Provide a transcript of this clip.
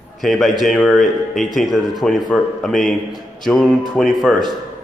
Came back January 18th of the 21st, I mean, June 21st.